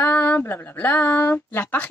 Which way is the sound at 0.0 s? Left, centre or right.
Centre.